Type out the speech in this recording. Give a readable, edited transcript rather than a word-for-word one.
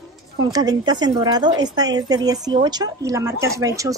Con cadenitas en dorado. Esta es de 18 y la marca es Rachel's.